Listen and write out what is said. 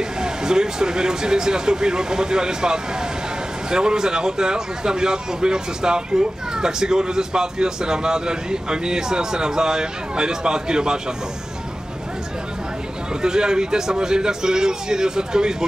S druhým strojvedoucím, ten si nastoupí do lokomotivy a jde zpátky. Ten ho odveze na hotel, on si tam udělá povinnou přestávku, tak si ho odveze zpátky zase na nádraží a vymění se zase navzájem a jde zpátky do Bad Schandau. Protože, jak víte, samozřejmě tak strojvedoucí je nedostatkový zboží.